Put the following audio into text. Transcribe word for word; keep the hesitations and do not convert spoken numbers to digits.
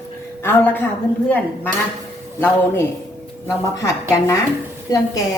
เอาละค่ะเพื่อนๆมาเราเนี่ยเรามาผัดกันนะ เครื่องแก